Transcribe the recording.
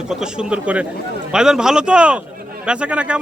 কত সুন্দর করে। ভাইজান ভালো তো? বেচা কেনা কেমন?